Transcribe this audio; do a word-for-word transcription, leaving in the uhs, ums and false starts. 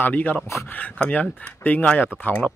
လေးကတော့ခင်ဗျာသိန်းငါးရာတစ်ထောင်လောက်။